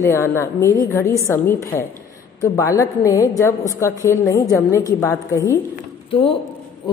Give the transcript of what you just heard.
ले आना, मेरी घड़ी समीप है। तो बालक ने जब उसका खेल नहीं जमने की बात कही तो।